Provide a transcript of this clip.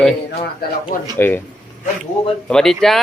เนาะแต่ละคน เออ เพิ่นถูเพิ่น สวัสดีจ้า